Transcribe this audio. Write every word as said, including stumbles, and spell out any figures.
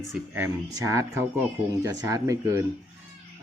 สิบ แอมป์ชาร์จเขาก็คงจะชาร์จไม่เกิน